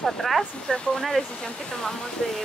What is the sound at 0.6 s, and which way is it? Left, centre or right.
Speech, left.